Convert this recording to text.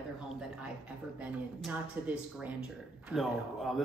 Other home that I've ever been in, not to this grandeur. No,